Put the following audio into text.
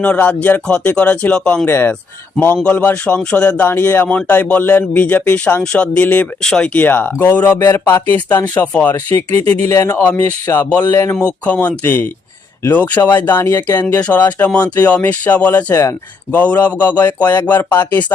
রাজ্যের ক্ষতি করেছিল কংগ্রেস। মঙ্গলবার সংসদে দাঁড়িয়ে এমনটাই বললেন বিজেপি সাংসদ দিলীপ শইকিয়া। গৌরবের পাকিস্তান সফর স্বীকৃতি দিলেন অমিত শাহ, বললেন মুখ্যমন্ত্রী। লোকসভায় দাঁড়িয়ে কেন্দ্রীয় স্বরাষ্ট্রমন্ত্রী অমিত শাহ বলেছেন, গৌরব গগৈ কয়েকবার পাকিস্তান।